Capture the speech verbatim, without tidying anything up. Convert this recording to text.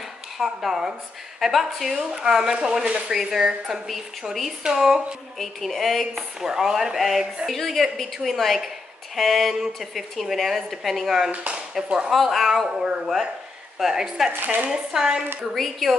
Hot dogs. I bought two. Um, I put one in the freezer. Some beef chorizo, eighteen eggs. We're all out of eggs. I usually get between like ten to fifteen bananas depending on if we're all out or what. But I just got ten this time. Greek yogurt.